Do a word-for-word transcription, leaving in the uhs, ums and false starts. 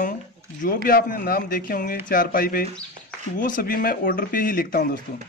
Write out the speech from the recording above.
जो भी आपने नाम देखे होंगे चारपाई पे, तो वो सभी मैं ऑर्डर पे ही लिखता हूँ दोस्तों।